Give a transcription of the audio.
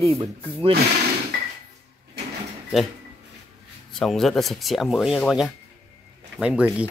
Đi bẩn cứng nguyên này. Đây, trông rất là sạch sẽ mới nha các bác nhé. Máy 10.000.